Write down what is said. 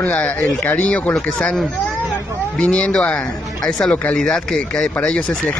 El cariño con lo que están viniendo a esta localidad que para ellos es lejana.